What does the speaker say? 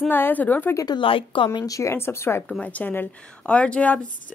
आया तो don't forget to like, comment, share and subscribe to my channel. और जो आप।